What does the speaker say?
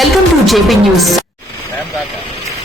Welcome to JP News.